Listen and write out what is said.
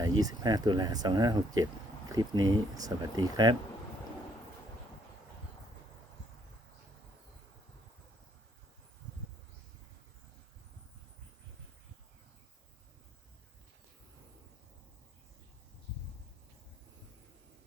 25 ตุลา 2567 คลิปนี้สวัสดีครับ